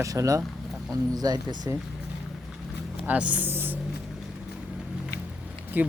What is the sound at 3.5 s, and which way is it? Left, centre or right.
Music, right.